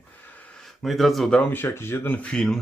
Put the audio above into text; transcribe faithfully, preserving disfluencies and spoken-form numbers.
Moi drodzy, udało mi się jakiś jeden film.